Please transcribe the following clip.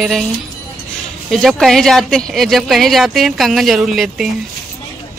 रही हैं। ये जब कहीं जाते हैं कंगन जरूर लेते हैं।